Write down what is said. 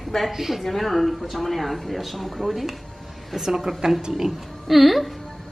Cubetti, così almeno non li cuociamo neanche, li lasciamo crudi e sono croccantini.